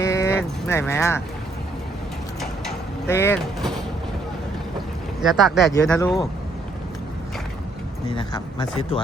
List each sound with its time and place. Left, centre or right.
0.0 s a sound: centre
2.4 s vehicle: centre
5.2 s speech: centre
8.1 s speech: centre